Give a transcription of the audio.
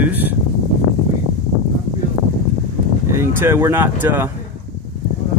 And you can tell we're not.